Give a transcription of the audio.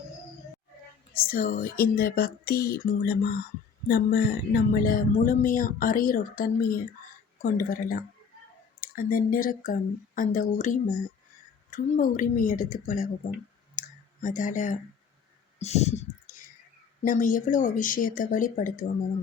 So இந்த பக்தி மூலமாக நம்மளை முழுமையாக அறிகிற ஒரு தன்மையை கொண்டு வரலாம். அந்த நெருக்கம், அந்த உரிமை, ரொம்ப உரிமை எடுத்து பழகுவோம். அதால் நம்ம எவ்வளோ விஷயத்தை வெளிப்படுத்துவோம் அவங்க.